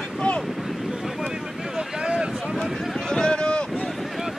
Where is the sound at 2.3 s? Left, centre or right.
Centre.